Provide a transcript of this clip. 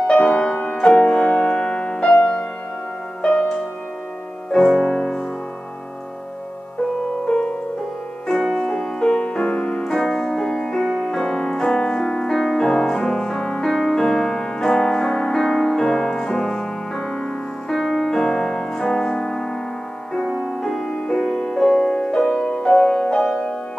(no speech)